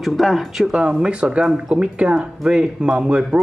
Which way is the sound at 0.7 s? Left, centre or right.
Centre.